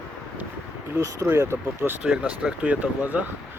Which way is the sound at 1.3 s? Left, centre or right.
Right.